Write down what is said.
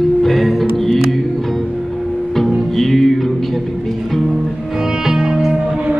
And you can be mean.